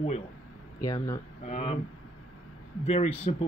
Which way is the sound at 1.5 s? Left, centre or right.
Left.